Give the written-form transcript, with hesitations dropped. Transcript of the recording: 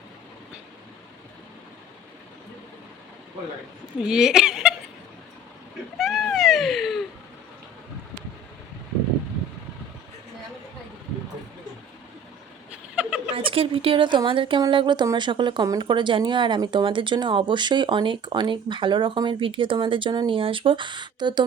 ইয়ে। আজকের ভিডিওটা তোমাদের কেমন লাগলো তোমরা সকলে কমেন্ট করে জানিও। আর আমি তোমাদের জন্য অবশ্যই অনেক অনেক ভালো রকমের ভিডিও তোমাদের জন্য নিয়ে আসবো। তো।